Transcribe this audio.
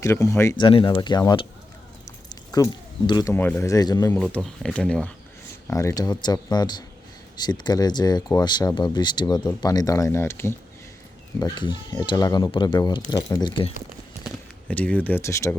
কীরকম হয় জানি না, বাকি আমার খুব দ্রুত ময়লা হয়ে যায়, এই জন্যই মূলত এটা নেওয়া। আর এটা হচ্ছে আপনার শীতকালে যে কুয়াশা বা বৃষ্টি বাদল পানি দাঁড়ায় না আর কি। বাকি এটা লাগানোর পরে ব্যবহার করে আপনাদেরকে রিভিউ দেওয়ার চেষ্টা।